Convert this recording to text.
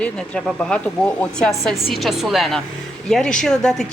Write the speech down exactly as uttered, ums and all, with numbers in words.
Не треба багато, бо оця сальсіча солена. Я вирішила дати.